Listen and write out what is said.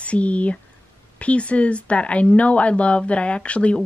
See pieces that I know I love that I actually